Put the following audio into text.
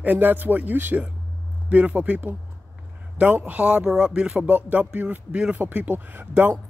And that's what you should, beautiful people. Don't harbor up beautiful people. Don't